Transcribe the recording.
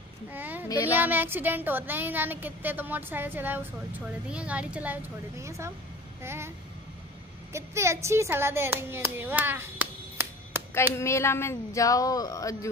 दुनिया में एक्सीडेंट होते हैं, जाने कितने तो मोटरसाइकिल चलाए वो छोड़ दिए, गाड़ी चलाए वो छोड़ दिए सब। हैं? कितनी अच्छी सलाह दे रही हैं जी, वाह। कहीं मेला में जाओ।